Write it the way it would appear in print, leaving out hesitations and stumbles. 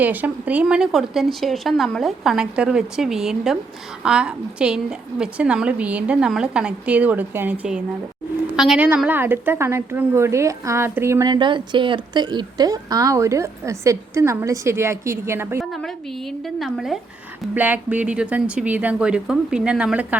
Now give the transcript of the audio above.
ശേഷം 3 മണി കൊടുത്തതിന് ശേഷം നമ്മൾ കണക്ടർ വെച്ച് വീണ്ടും ആ ചെയിൻ വെച്ച് നമ്മൾ വീണ്ടും കണക്ട് ചെയ്ത് കൊടുക്കുകയാണ് ചെയ്യുന്നത്. അങ്ങനെ നമ്മൾ അടുത്ത കണക്ടറും കൂടി ആ 3 മണിയുടെ ചേർത്ത് ഇട്ട് ആ ഒരു സെറ്റ് നമ്മൾ ശരിയാക്കിയിരിക്കുകയാണ്. അപ്പോൾ നമ്മൾ വീണ്ടും ബ്ലാക്ക് ബീഡ് 25 വീതം കൊരുക്കും. പിന്നെ നമ്മൾ.